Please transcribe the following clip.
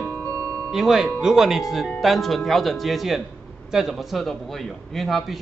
因为如果你只单纯调整接线，再怎么测都不会有，因为它必须。